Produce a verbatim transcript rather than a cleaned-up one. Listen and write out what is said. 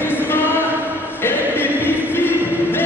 M V P.